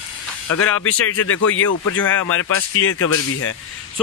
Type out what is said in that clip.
अगर आप इस साइड से देखो, ये ऊपर जो है हमारे पास क्लियर कवर भी है।